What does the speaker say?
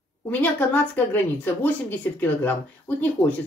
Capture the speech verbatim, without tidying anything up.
У меня канадская граница восемьдесят килограмм. Вот не хочется.